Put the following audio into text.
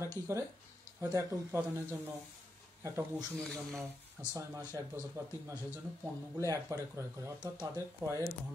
কি করে, হয়তো একটা উৎপাদনের জন্য, একটা মৌসুমের জন্য, 6 মাস, 1 বছর বা 3 মাসের জন্য পণ্যগুলো একবারে ক্রয় করে, অর্থাৎ তাদের ক্রয়ের ঘন।